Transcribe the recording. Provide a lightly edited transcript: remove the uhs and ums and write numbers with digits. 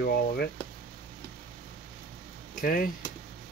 All of it. Okay.